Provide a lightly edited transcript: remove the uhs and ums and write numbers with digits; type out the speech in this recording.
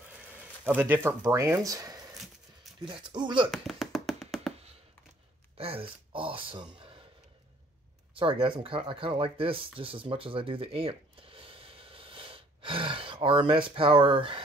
Of the different brands. Dude, that's, ooh, look. That is awesome. Sorry, guys, I kind of like this just as much as I do the amp. RMS power.